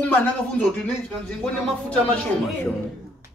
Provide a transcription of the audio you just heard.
Woman akabvunzwa kuti une, zvikanzi ingone mafuta mashoma.